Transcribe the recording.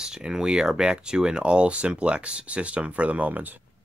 And we are back to an all simplex system for the moment.